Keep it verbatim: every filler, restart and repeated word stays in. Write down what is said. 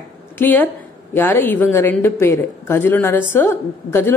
Clear? யாரு இவங்க ரெண்டு பேரு? கஜுலு நரசு, கஜுலு.